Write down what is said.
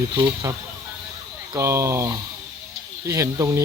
YouTube ครับ ก็ ที่เห็นตรงนี้